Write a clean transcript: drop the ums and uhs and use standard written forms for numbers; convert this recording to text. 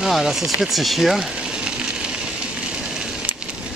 Ja, das ist witzig hier.